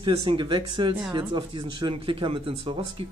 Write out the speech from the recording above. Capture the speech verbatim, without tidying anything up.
Piercing gewechselt, Ja. jetzt auf diesen schönen Klicker mit den Swarovski.